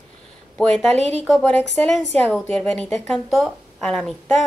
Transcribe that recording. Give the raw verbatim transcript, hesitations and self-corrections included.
Poeta lírico por excelencia, Gautier Benítez cantó a la amistad.